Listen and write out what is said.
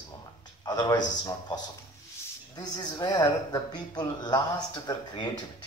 Moment. Otherwise, it's not possible. This is where the people lost their creativity.